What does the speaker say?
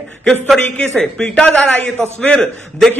किस तरीके से पीटा जा रहा है, ये तस्वीर देखिए।